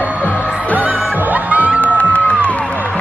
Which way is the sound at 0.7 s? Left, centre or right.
Right.